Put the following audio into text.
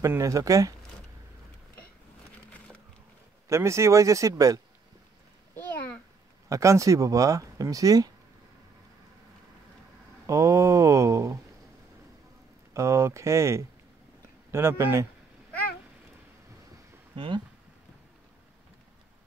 Open this, okay? Let me see, where's your seat belt? Yeah. I can't see, Baba. Let me see. Oh. Okay. Don't open it. Hmm?